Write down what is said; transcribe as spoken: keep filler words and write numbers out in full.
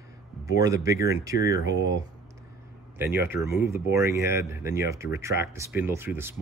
bore the bigger interior hole, then you have to remove the boring head, then you have to retract the spindle through the small.